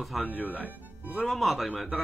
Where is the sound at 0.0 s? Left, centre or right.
Centre.